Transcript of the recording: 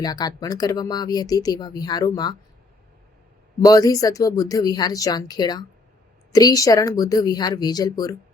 મુલાકાત પણ કરવામાં આવી હતી. તેવા વિહારોમાં બોધિસત્વ બુદ્ધ વિહાર ચાંદખેડા, ત્રિશરણ બુદ્ધ વિહાર વેજલપુર.